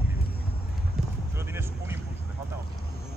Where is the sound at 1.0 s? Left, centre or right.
Centre.